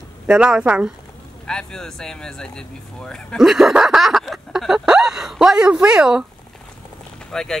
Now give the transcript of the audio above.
เดี๋ยวเล่าให้ฟัง I feel the same as I did before. What you feel? Like I